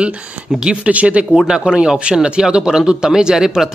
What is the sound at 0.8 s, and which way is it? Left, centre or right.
Speech, right.